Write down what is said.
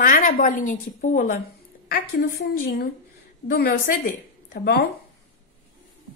A bolinha que pula aqui no fundinho do meu CD, tá bom?